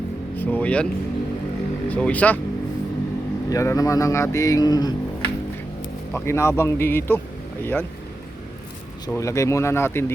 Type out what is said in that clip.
So ayan. So isa. Yan na naman ang ating pakinabang dito. Ayan. So ilagay muna natin.